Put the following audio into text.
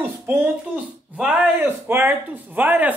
Pontos, vários quartos, várias